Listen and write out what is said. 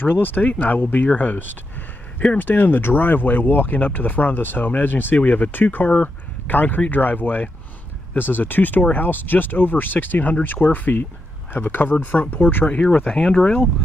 Real Estate, and I will be your host. Here I'm standing in the driveway walking up to the front of this home. And as you can see, we have a two-car concrete driveway. This is a two-story house, just over 1,600 square feet. Have a covered front porch right here with a handrail.